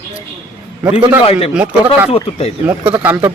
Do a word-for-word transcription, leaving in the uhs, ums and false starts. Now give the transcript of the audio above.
মোট কথা মোট কথা কাম- চুয়াত্তরটা আইটেম। মোট কথা কামতা।